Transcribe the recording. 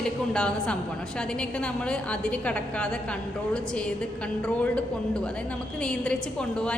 ഉണ്ടാകുന്ന സംഭവമാണ്. പക്ഷെ അതിനെയൊക്കെ നമ്മൾ അതിര് കടക്കാതെ കൺട്രോൾ ചെയ്ത് കൺട്രോൾഡ് കൊണ്ടുപോകുക, അതായത് നമുക്ക് നിയന്ത്രിച്ച് കൊണ്ടുപോകാൻ.